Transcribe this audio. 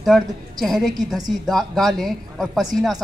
दर्द, चेहरे की धसी गालें और पसीना।